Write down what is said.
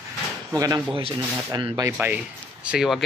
Magandang buhay sa inyo lahat and bye bye. See you again.